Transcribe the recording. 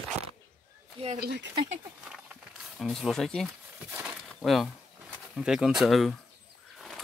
Heerlik. En hier is 'n loshytjie. O ja. En kyk ons ou.